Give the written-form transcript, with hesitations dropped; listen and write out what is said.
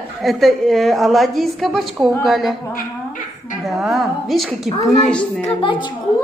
Это оладьи из кабачков, Галя. Да, видишь, какие пышные. Кабачков?